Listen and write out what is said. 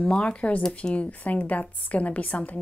Markers if you think that's gonna be something.